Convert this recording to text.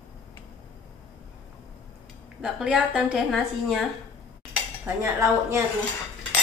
Nggak kelihatan deh nasinya. Banyak lauknya tuh.